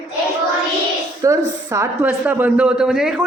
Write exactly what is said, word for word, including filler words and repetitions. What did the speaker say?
तर सात वाजता बंद होतं म्हणजे.